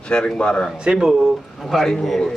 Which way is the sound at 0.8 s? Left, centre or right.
Centre.